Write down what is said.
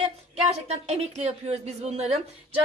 Gerçekten emekle yapıyoruz biz bunları.